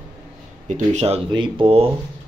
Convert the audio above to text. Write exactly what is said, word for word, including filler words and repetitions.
Ito yung sa gripo.